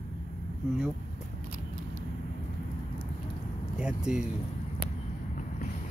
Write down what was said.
Nope. They had to.